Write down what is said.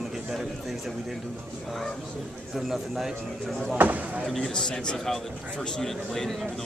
Get better at the things that we didn't do good enough tonight and move on. Can you get a sense of how the first unit played, even though